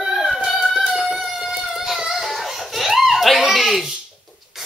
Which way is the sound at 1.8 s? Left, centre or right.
Centre.